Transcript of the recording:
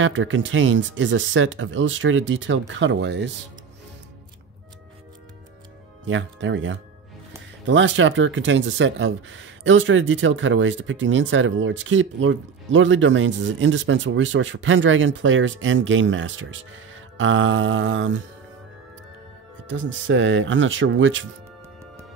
Chapter contains is a set of illustrated detailed cutaways. Yeah, there we go. The last chapter contains a set of illustrated detailed cutaways depicting the inside of Lord's Keep. Lordly Domains is an indispensable resource for Pendragon players and game masters. It doesn't say. I'm not sure which.